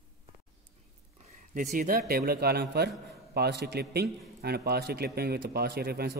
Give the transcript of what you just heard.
This is the tabular column for positive clipping and positive clipping with positive reference.